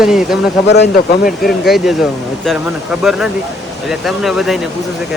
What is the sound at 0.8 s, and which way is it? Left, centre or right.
Speech, left.